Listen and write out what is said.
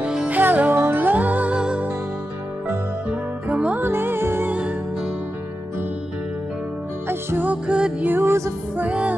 Hello, love, come on in. I sure could use a friend.